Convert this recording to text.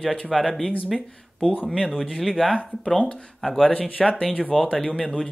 De ativar a Bixby por menu desligar e pronto. Agora a gente já tem de volta ali o menu de